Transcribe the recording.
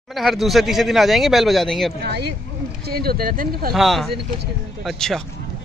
मैंने हर दूसरे तीसरे दिन आ जाएंगे, बेल बजा देंगे अपने। हाँ, ये चेंज होते रहते हैं इनके फल। हाँ। किसी दिन कुछ, किसी दिन कुछ। अच्छा।